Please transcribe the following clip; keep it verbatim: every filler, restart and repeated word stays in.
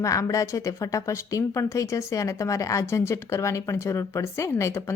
આમળા છે તે ફટાફટ સ્ટીમ પણ થઈ જશે અને તમારે આ ઝંઝટ કરવાની પણ જરૂર પડશે નહીં. તો.